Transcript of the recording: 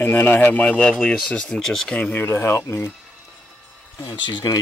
And then I have my lovely assistant just came here to help me. And she's going to